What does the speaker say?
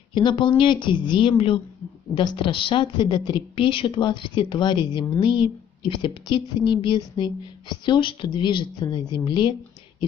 И наполняйте землю, да страшатся и да трепещут вас все твари земные и все птицы небесные, все, что движется на земле, и